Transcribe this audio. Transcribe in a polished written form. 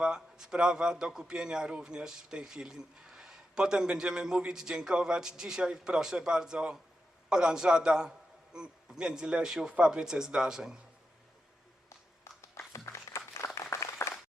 Sprawa do kupienia również w tej chwili. Potem będziemy mówić, dziękować. Dzisiaj proszę bardzo, oranżada w Międzylesiu, w Fabryce Zdarzeń.